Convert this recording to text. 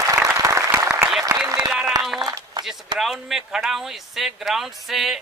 यकीन दिला रहा हूँ, जिस ग्राउंड में खड़ा हूँ इससे ग्राउंड से।